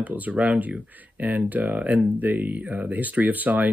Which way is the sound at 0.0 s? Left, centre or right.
Right.